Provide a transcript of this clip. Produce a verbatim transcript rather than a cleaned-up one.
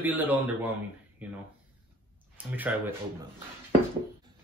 Be a little underwhelming, you know. Let me try with oat milk.